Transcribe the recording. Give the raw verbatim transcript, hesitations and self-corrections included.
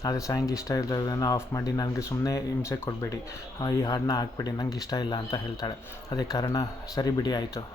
ಆದರೆ ಸಾಯಂಗೆ ಇಷ್ಟ ಇಲ್ಲದನ್ನು ಆಫ್ ಮಾಡಿ, ನನಗೆ ಸುಮ್ಮನೆ ಹಿಂಸೆ ಕೊಡಬೇಡಿ, ಈ ಹಾಡನ್ನ ಹಾಕ್ಬೇಡಿ, ನಂಗೆ ಇಷ್ಟ ಇಲ್ಲ ಅಂತ ಹೇಳ್ತಾಳೆ. ಅದೇ ಕಾರಣ ಸರಿ ಬಿಡಿ ಆಯಿತು.